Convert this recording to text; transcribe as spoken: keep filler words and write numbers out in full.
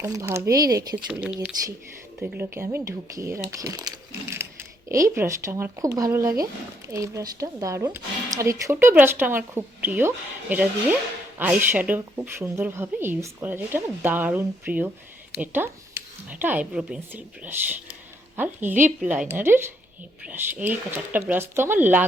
এরকমভাবেই রেখে চলে গেছি, তো এগুলোকে আমি ঢুকিয়ে রাখি। এই ব্রাশটা আমার খুব ভালো লাগে, এই ব্রাশটা দারুণ। আর এই ছোটো ব্রাশটা আমার খুব প্রিয়, এটা দিয়ে আই শ্যাডো খুব সুন্দরভাবে ইউজ করা যায়, এটা আমার দারুণ প্রিয়। এটা একটা eyebrow pencil brush আর লিপ লাইনারের এই ব্রাশ, এই চারটা ব্রাশ তো আমার লাগে।